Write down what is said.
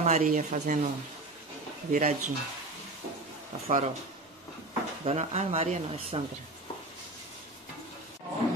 Maria fazendo viradinho pra farofa. Dona Maria não, é Sandra.